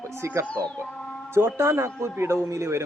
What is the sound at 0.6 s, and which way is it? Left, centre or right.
Speech, right.